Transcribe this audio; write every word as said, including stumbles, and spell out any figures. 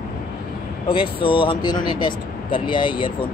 Okay, सो हम तीनों ने टेस्ट कर लिया है ईयरफोन।